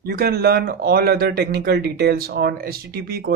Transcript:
You can learn all other technical details on http.